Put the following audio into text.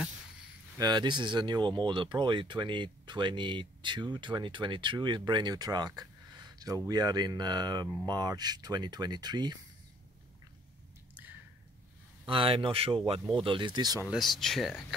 This is a newer model, probably 2022, 2023, is brand new truck. So we are in March 2023. I'm not sure what model is this one. Let's check.